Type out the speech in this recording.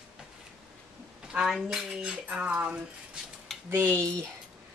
I need the